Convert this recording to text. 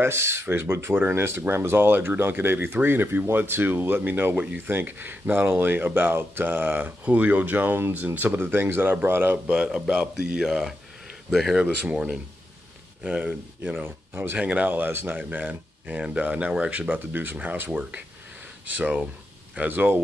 Facebook, Twitter, and Instagram is all at Drew Duncan 83. And if you want to let me know what you think, not only about Julio Jones and some of the things that I brought up, but about the hair this morning. You know, I was hanging out last night, man, and now we're actually about to do some housework. So, as always,